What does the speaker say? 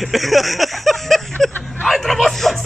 Ay, trabos ko!